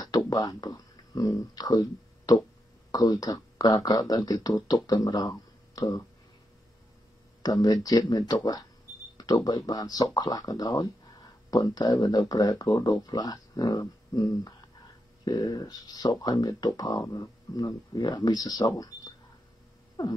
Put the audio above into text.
ទុកបាន ព្រោះឃើញទុក ឃើញថាការកើតឡើងទីទូទុកតែម្ដងទៅ តែមានជាតិមានទុកហើយ ទោះបីបានសុខខ្លះក៏ដោយ ប៉ុន្តែវានៅប្រែប្រួលដូរផ្លាស់ ជាសុខហើយមានទុក្ខផង នឹងវាអមិសសុខ។